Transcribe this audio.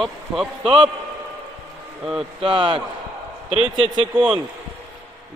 Оп, оп, стоп. Так, 30 секунд.